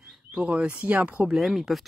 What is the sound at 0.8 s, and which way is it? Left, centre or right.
Speech, right.